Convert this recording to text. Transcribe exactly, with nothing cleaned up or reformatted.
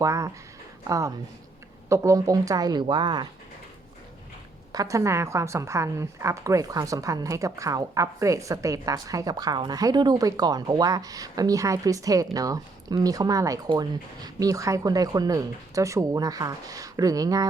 ว่า ตกลงปรงใจหรือว่า พัฒนาความสัมพันธ์ อัปเกรดความสัมพันธ์ให้กับเขา อัปเกรด status ให้กับเขานะ ให้ดูดูไปก่อนเพราะว่ามันมี High Priestess เนอะมันมีเข้ามาหลายคน มีใครคนใดคนหนึ่งเจ้าชู้นะคะ หรือง่ายๆ